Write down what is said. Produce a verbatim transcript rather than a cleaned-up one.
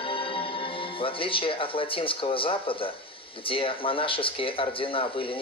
В отличие от латинского Запада, где монашеские ордена были